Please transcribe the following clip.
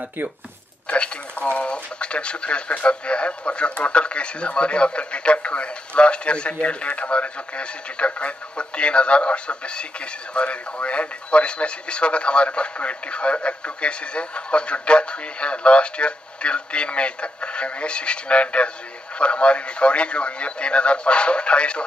कियो। टेस्टिंग को extensive phase पे कर दिया है और जो टोटल केसेस हमारे अब तक डिटेक्ट हुए हैं लास्ट ईयर से टिल डेट हमारे जो केसेस डिटेक्ट हुए वो 3882 केसेस हमारे हुए हैं और इसमें से इस वक्त हमारे पास 285 एक्टिव केसेस हैं और जो डेथ हुई है last year till 3 मई तक हुई है 69 डेथ हुई है और हमारी रिकवरी जो हुई है 3528।